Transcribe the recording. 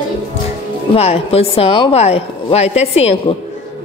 Vai, posição, vai. Vai, até 5.